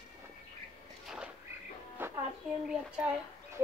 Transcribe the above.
RPM भी अच्छा है।